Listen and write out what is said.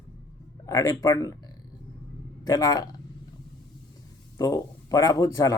आणि पण त्याला तो पराभूत झाला.